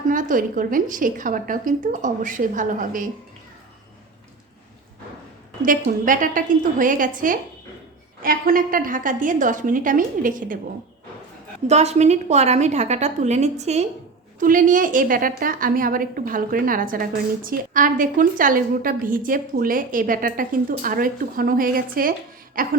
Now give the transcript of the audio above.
আপনারা তৈরি করবেন সেই খাবারটাও কিন্তু অবশ্যই ভালো হবে। দেখুন ব্যাটারটা কিন্তু হয়ে গেছে। এখন একটা ঢাকা দিয়ে 10 মিনিট আমি রেখে দেব। 10 মিনিট পর আমি ঢাকাটা তুলে নিচ্ছি। তুলে নিয়ে এই ব্যাটারটা আমি আবার একটু ভালো করে নাড়াচাড়া করে নিচ্ছি। আর দেখুন চালের গুঁড়োটা ভিজে ফুলে এই ব্যাটারটা কিন্তু আরও একটু ঘন হয়ে গেছে। এখন।